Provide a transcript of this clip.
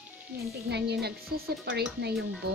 Yan, tignan nyo, nagsiseparate na yung bone.